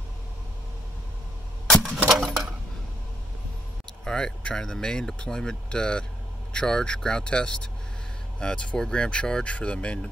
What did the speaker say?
All right, trying the main deployment charge ground test. It's a 4 gram charge for the main